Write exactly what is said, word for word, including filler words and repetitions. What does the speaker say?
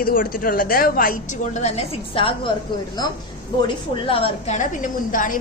ഇത് കൊടുത്തിട്ടുള്ളത് വൈറ്റ് കൊണ്ട് തന്നെ സിക്സാഗ് വർക്ക് വരുന്നു. ബോഡി ഫുൾ ആ വർക്കാണ്. പിന്നെ മുന്താണി.